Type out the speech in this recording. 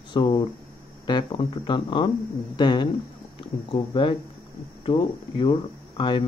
So tap on to turn on, then go back to your